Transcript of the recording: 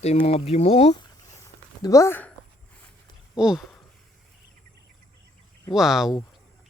Ito yung mga view mo, oh. Diba? Oh. Wow.